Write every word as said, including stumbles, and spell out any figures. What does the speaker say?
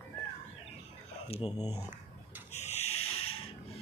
Ini.